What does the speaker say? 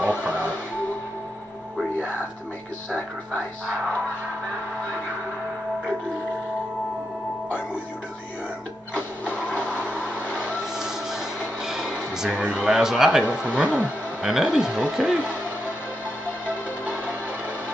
Oh crap. Where you have to make a sacrifice. Eddie, I'm with you to the end. This is gonna be the last ride for real. And Eddie, okay.